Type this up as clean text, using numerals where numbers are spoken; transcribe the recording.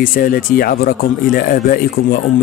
رسالتي عبركم إلى آبائكم وأمهاتكم.